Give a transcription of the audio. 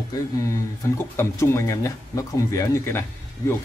Cái phân khúc tầm trung anh em nhé, nó không rẻ như cái này. Ví dụ.